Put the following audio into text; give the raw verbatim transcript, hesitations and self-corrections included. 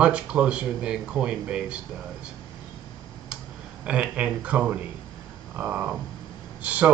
Much closer than Coinbase does and, and Coney. Um, so.